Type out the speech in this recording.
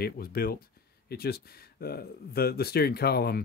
It was built. It just, the steering column.